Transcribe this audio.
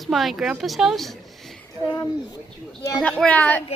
My grandpa's house. Yeah, that we're at.